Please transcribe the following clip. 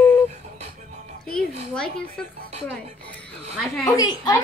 Please like and subscribe. My turn. Okay.